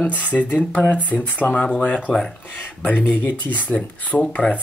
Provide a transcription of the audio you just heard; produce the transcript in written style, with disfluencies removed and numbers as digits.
Сизден процент ысламага болаяклар. Билмеге тийисли, сол процент.